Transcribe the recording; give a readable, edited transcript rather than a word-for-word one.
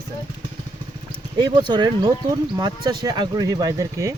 এই বছরের নতুন মাছ চাষে আগ্রহী ভাইদেরকে।